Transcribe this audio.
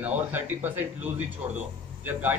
और 30% लूज ही छोड़ दो। जब गाड़ी।